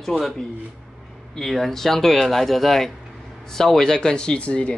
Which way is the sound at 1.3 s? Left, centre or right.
Centre.